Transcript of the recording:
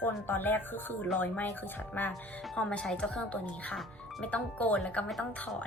คนตอนแรกคือรอยไหม้คือชัดมาก พอมาใช้เจ้าเครื่องตัวนี้ค่ะ ไม่ต้องโกนแล้วก็ไม่ต้องถอน